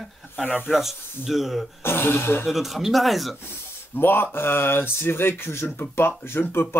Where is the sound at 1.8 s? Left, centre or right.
Left.